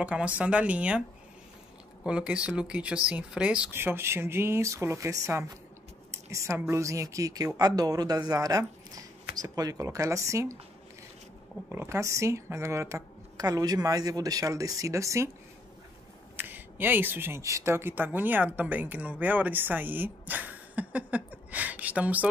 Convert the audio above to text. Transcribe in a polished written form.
Colocar uma sandalinha. Coloquei esse lookit assim fresco, shortinho jeans. Coloquei essa blusinha aqui que eu adoro, da Zara. Você pode colocar ela assim. Vou colocar assim, mas agora tá calor demais, eu vou deixar ela descida assim. E é isso, gente. Theo aqui tá agoniado também, que não vê a hora de sair. Estamos